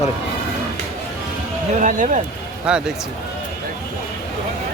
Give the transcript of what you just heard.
নেবেন? হ্যাঁ, নেবেন। হ্যাঁ, দেখছি।